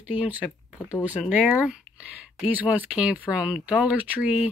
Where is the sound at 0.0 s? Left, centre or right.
Right.